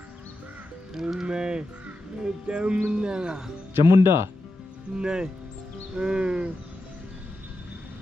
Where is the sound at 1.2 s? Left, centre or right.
Right.